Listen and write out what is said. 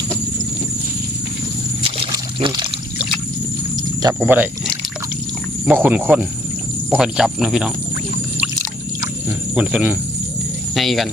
นี่ จับก็บ่ได้ บ่คุ้นคน บ่ค่อยจับนะพี่น้อง คุณตัวนึง ในกัน